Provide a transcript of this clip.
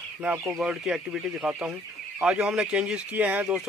मैं आपको बर्ड की एक्टिविटी दिखाता हूँ। आज जो हमने चेंजेस किए हैं दोस्तों।